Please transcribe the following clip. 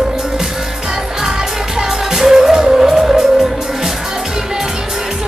As I give hell the as we may easy to.